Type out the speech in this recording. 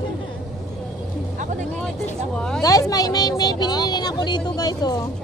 Guys, may binili din ako dito, guys, oh.